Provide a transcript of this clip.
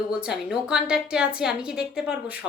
বলছে আমি নো কন্ট্যাক্টে আছি, আমি কি দেখতে পারবো?